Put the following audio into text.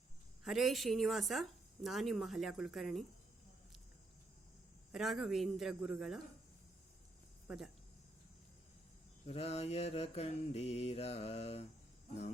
ಹರೇ ಶ್ರೀನಿವಾಸ. ನಾನಿಮ್ಮ ಹಲ್ಯ ಕುಲಕರ್ಣಿ. ರಾಘವೇಂದ್ರ ಗುರುಗಳ ಪದ. ರಾಯರ ಕಂಡೀರ.